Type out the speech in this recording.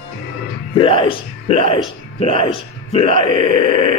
Fleisch, Fleisch, Fleisch, Fleisch.